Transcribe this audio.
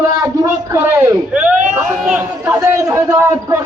গীবত করে, তাদের হেদায়েত।